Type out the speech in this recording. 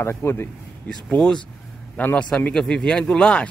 Esposo da nossa amiga Viviane do Lanche.